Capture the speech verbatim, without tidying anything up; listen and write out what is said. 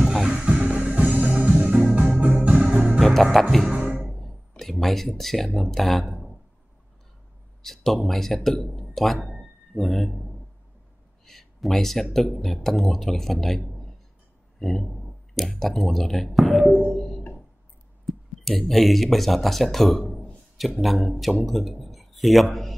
Đây. Nếu ta tắt đi thì máy sẽ làm ta stop, máy sẽ tự thoát. Đấy. Máy sẽ tự là tắt nguồn cho cái phần đấy. Ừ. Đấy, tắt nguồn rồi đấy. Đấy. Đây, bây giờ ta sẽ thử chức năng chống ghi âm.